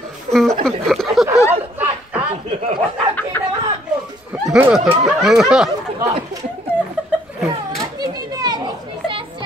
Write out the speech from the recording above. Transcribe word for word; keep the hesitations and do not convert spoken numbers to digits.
Hozzám kéne vágnod!